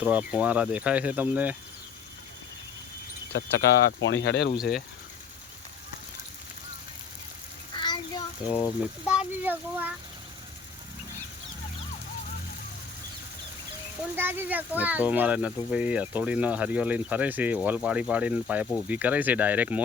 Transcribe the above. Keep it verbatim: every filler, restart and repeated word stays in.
મિત્રો, આ ફુવારા દેખાય છે તમને, ચકચકાટ પાણી હેડેલું છે. તો મિત્રો, મારે નટુભાઈ હથોડીનો હરિયો લઈને ફરે છે, હોલ પાડી પાડીને પાઇપો ઊભી કરે છે ડાયરેક્ટ.